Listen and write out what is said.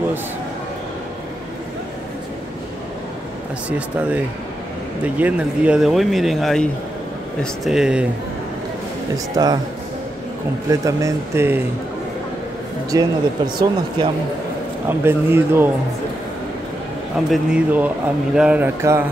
Así está de llena el día de hoy. Miren ahí, está completamente lleno de personas que han venido a mirar acá.